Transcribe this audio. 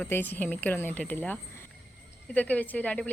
പ്രത്യേകിച്ച് കെമിക്കലൊന്നും ഇട്ടിട്ടില്ല. ഇതൊക്കെ വെച്ച് ഒരു അടിപൊളി.